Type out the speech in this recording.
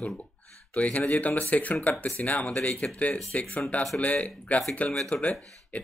ধরবো। তো এখানে যেহেতু আমরা সেকশন কাটতেছি না, আমাদের এই ক্ষেত্রে সেকশনটা আসলে গ্রাফিক্যাল মেথডে।